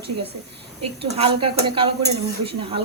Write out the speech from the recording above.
ঠিক আছে, একটু হালকা করে কালো করে নেবো, বেশি না, হালকা।